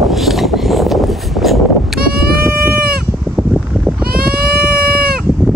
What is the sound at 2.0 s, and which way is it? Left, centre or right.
Vehicle, right.